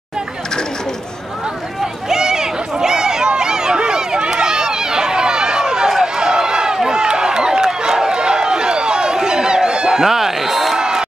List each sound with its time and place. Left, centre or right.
2.0 s run: centre
10.8 s crowd: centre